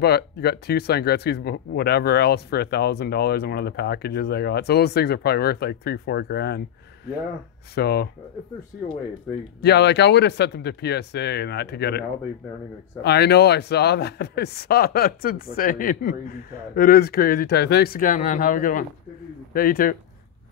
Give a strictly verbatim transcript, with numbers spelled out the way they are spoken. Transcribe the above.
But you got two signed Gretzky's, whatever else for a thousand dollars in one of the packages I got. So those things are probably worth like three, four grand. Yeah. So if they're C O A, if they yeah, like I would have sent them to P S A and that to get it. Now they, they aren't even accepted. I know. I saw that. I saw that. It's insane. It's like crazy time. It is crazy time. Thanks again, man. Have a good one. Yeah, you too.